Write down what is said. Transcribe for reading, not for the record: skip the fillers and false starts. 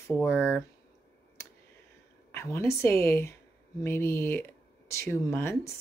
For, I want to say maybe 2 months.